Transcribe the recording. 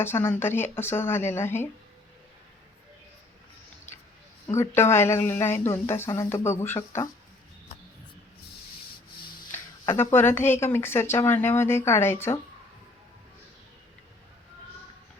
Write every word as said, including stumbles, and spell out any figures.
तासानंतर हे असं झालेलं आहे, घट्ट व्हायला लागलेलं आहे. दोन तासानंतर बघू शकता. आता परत हे एका मिक्सरच्या भांड्यामध्ये काढायचं.